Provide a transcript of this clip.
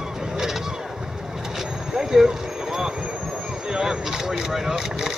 Thank you. Come on. See y'all. Before you ride up.